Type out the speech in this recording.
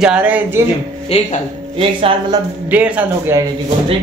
जा रहे हैं जिम। एक साल। एक साल मतलब 1.5 साल हो गया है को।